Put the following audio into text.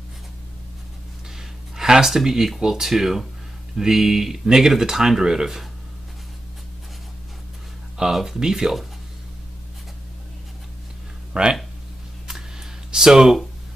has to be equal to the negative the time derivative of the B field, right? So